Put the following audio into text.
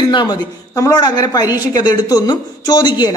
ഇരുന്നാൽ മതി. നമ്മളോട് അങ്ങനെ പരീക്ഷയ്ക്ക് അത് എടുത്തൊന്നും ചോദിക്കുകയില്ല.